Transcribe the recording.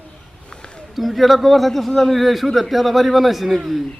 তুমি কি এটা খবর থাকতেছো যে আমি এই সুদের টাকা বাড়ি বানাইছি নাকি?